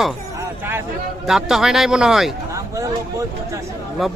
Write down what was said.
দাঁত তো হয় নাই মনে হয়।